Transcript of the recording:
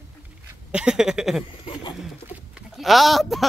Ah, tá.